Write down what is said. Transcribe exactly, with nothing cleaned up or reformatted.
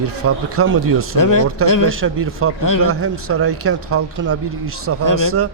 Bir fabrika mı diyorsun? Evet, Ortaklaşa bir fabrika, Evet. hem Saraykent halkına bir iş sahası.